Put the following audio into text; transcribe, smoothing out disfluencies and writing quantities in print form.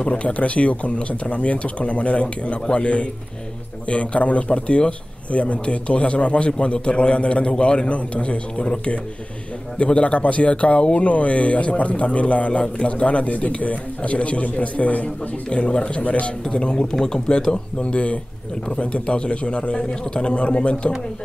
Yo creo que ha crecido con los entrenamientos, con la manera en la cual encaramos los partidos. Obviamente todo se hace más fácil cuando te rodean de grandes jugadores, ¿no? Entonces yo creo que después de la capacidad de cada uno, hace parte también las ganas de que la selección siempre esté en el lugar que se merece. Tenemos un grupo muy completo donde el profe ha intentado seleccionar los que están en el mejor momento.